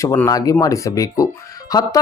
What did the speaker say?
ವನ್ನಾಗಿ ಮಾಡಿಸಬೇಕು.